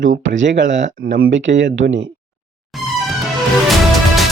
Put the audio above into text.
ಇದು ಪ್ರಜೆಗಳ ನಂಬಿಕೆಯ ಧ್ವನಿ.